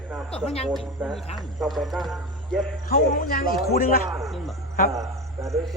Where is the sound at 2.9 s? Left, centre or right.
Left.